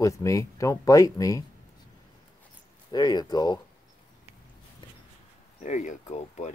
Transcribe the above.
With me. Don't bite me. There you go. There you go, buddy.